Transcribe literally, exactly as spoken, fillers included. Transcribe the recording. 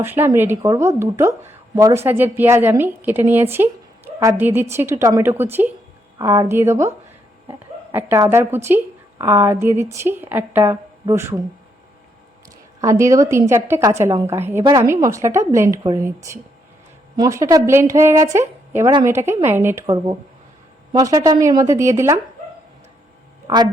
মশলা আমি রেডি করব। দুটো বড় সাইজের পেঁয়াজ আমি কেটে নিয়েছি, আর দিয়ে দিচ্ছি একটু টমেটো কুচি, আর দিয়ে দেবো একটা আদার কুচি, আর দিয়ে দিচ্ছি একটা রসুন, আর দিয়ে দেবো তিন চারটে কাঁচা লঙ্কা। এবার আমি মশলাটা ব্লেন্ড করে নিচ্ছি। মশলাটা ব্লেন্ড হয়ে গেছে। এবার আমি এটাকে ম্যারিনেট করব। মশলাটা আমি এর মধ্যে দিয়ে দিলাম। আর।